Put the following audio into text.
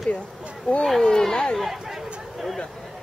Nadie.